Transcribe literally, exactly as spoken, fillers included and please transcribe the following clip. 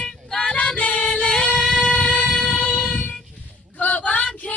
Kalanele.